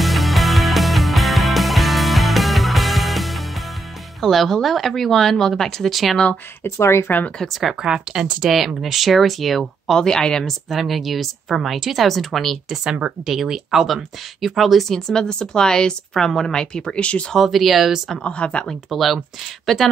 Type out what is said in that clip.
Hello, hello everyone. Welcome back to the channel. It's Laurie from Cook Scrap Craft, and today I'm going to share with you all the items that I'm going to use for my 2020 December daily album. You've probably seen some of the supplies from one of my paper issues haul videos. I'll have that linked below. But then